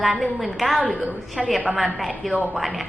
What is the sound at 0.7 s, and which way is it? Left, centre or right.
Speech, right.